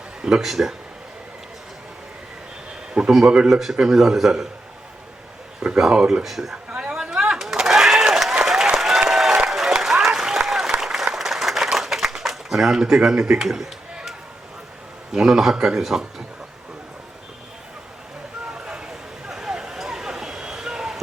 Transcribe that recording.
लक्ष द्या. कुटुंबाकडे लक्ष कमी झालं झालं तर गावावर लक्ष द्या. आणि आम्ही तिघांनी ते केले म्हणून हक्काने सांगतो.